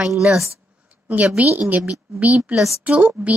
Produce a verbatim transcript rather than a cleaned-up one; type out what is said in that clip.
Minus இங்கே B, இங்கே B, B plus two B.